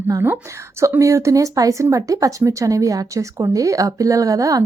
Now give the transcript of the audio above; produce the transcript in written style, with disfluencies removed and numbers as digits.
So మీరు తినే స్పైసీని బట్టి పచ్చిమిర్చి అనేవి యాడ్ చేసుకోండి. పిల్లలు కదా.